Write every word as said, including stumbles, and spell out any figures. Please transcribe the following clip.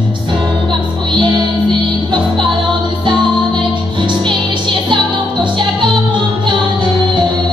Wsuwam swój język w rozpalony zamek, śmieje się za mną ktoś jak obłąkany.